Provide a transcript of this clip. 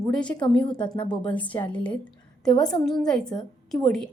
बुडे जे कमी होतात ना, बबल्स जे आलेले आहेत, तेव्हा समजून जायचं की वडी.